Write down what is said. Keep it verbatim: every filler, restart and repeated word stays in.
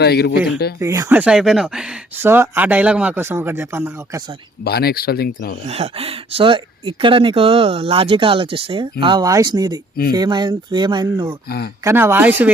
ఎగిరిపోతుంటే. Famous అయిపోయినావు. So ఆ dialogue మా కోసం ఒకటి చెప్పన్నా ఒక్కసారి. బాగానే ఎక్స్ట్రా తింటున్నావు. సో ఇక్కడ నీకు లాజిక్ ఆలోచిస్తే ఆ వాయిస్ నీది, ఫేమ్ అయింది ఫేమ్ అయింది నువ్వు, కానీ ఆ వాయిస్.